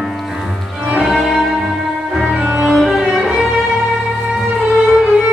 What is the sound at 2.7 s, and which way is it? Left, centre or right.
Music, centre.